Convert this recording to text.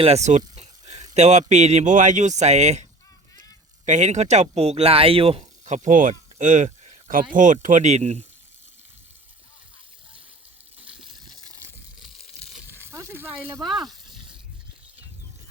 ละสุด แต่ว่าปีนี้บ่ว่าอยู่ไส ก็เห็นเขาเจ้าปลูกหลายอยู่ ข้าวโพด เออ ข้าวโพดถั่วดิน เขาสิไปแล้วบ่